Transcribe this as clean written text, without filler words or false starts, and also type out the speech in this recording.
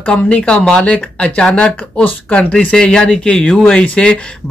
Company का मालिक अचानक उस कंट्री से यानी कि UAE से।